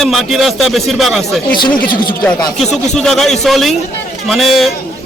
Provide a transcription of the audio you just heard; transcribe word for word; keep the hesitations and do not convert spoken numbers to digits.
মাটির রাস্তা বেশিরভাগ আছে। ইসলিং কিছু কিছু জায়গা। কিছু কিছু জায়গা ইসলিং মানে।